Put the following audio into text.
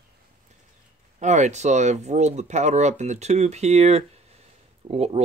Alright, so I've rolled the powder up in the tube here.